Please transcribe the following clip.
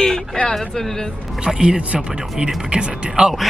Yeah, that's what it is. If I eat it soap, I don't eat it because I did. Oh,